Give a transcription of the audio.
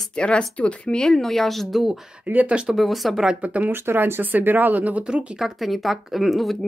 Растет хмель, но я жду лета, чтобы его собрать, потому что раньше собирала, но вот руки как-то не так, ну вот.